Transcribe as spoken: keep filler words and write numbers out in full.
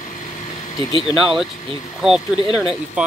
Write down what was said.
To get your knowledge. And you can crawl through the internet, you find.